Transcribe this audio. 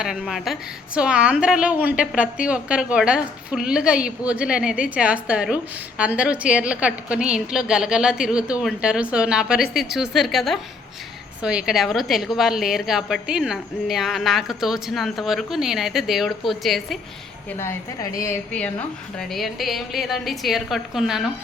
అనమాట. సో ఆంధ్రలో ఉంటే ప్రతి ఒక్కరు కూడా ఫుల్గా ఈ పూజలు అనేది చేస్తారు. అందరూ చీరలు కట్టుకుని ఇంట్లో గలగలా తిరుగుతూ ఉంటారు. సో నా పరిస్థితి చూసారు కదా. సో ఇక్కడ ఎవరు తెలుగు వాళ్ళు లేరు కాబట్టి నాకు తోచినంత వరకు నేనైతే దేవుడి పూజ చేసి ఇలా అయితే రెడీ అయిపోయాను. రెడీ అంటే ఏం లేదండి, చీర కట్టుకున్నాను.